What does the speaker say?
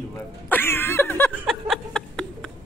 You left.